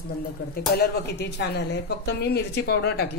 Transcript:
बंद करते. कलर बघ किती छान आलाय. फक्त मी मिरची पावडर टाकली.